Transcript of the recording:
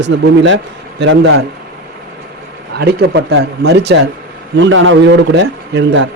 இந்த பூமியில் பிறந்தார், அடிக்கப்பட்டார், மரிச்சார், மூன்றாம் நாள் உயிரோடு கூட எழுந்தார்.